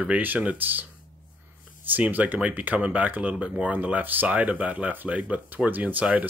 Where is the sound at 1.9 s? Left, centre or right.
Right.